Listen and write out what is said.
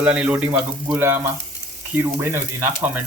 ગોલાની લોટીમાં ગપગોલામાં ખીરું બનાવી નાખવા માંડ્યું.